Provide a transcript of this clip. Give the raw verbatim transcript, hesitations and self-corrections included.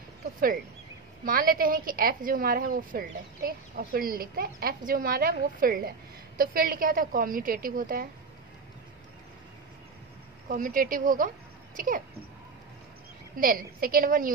तो फील्ड मान लेते हैं कि एफ जो हमारा है वो फील्ड है, ठीक है, और फील्ड लिखते हैं एफ जो हमारा है वो फील्ड है। तो फील्ड क्या होता है, कॉम्यूटेटिव होता है, कॉम्यूटेटिव होगा, ठीक है। Then second one.